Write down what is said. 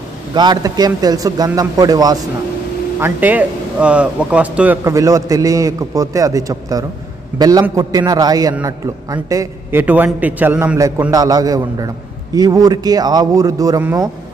గాడిదకేం తెలుసు గంధం పొడి వాసన అంటే ఒక వస్తువు యొక్క విలువ తెలియకపోతే అది చెప్తారు. బెల్లం కొట్టిన రాయి అన్నట్లు అంటే ఎటువంటి చలనం లేకుండా అలాగే ఉండడం. ఈ ఊరికి ఆ ఊరు దూరము.